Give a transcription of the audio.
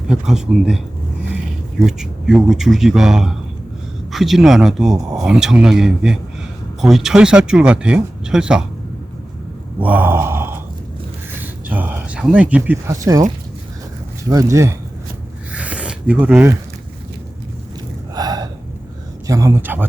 백하수인데 요 줄기가 크지는 않아도 엄청나게 이게 거의 철사줄 같아요. 철사. 와, 자, 상당히 깊이 팠어요. 제가 이제 이거를 그냥 한번 잡아.